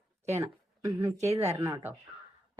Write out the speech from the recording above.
ചെയ്യണം, ചെയ്ത് തരണം കേട്ടോ.